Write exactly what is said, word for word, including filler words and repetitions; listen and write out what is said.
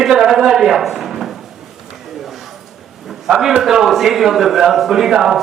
வீட்டுல நடக்குதா இல்லையா? சமீபத்தில் ஒரு செய்தி வந்திருக்கு, அதை சொல்லிட்டு.